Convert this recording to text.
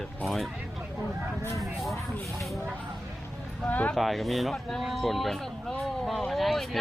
รียบร้อย ตัวตายก็มีเนาะปนกัน บ่ได้.